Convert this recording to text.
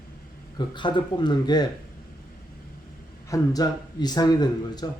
그 카드 뽑는 게 한 장 이상이 되는 거죠.